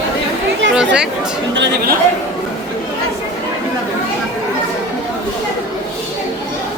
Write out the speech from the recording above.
Project.